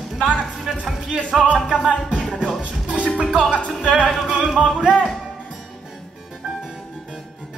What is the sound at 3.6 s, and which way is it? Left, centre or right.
Music, left.